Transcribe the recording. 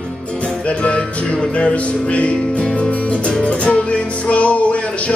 that led to a nursery. We pulled in slow and I shut.